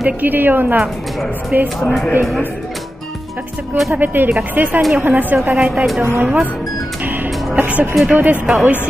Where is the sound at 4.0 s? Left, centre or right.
Right.